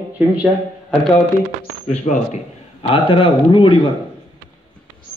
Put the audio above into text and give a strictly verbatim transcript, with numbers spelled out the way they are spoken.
ಶಿಂಷ, ಅರ್ಕಾವತಿ, ವೃಷಭಾವತಿ, ಆ ಥರ ಉರು ಹೊಡಿಬಾರ್ದು.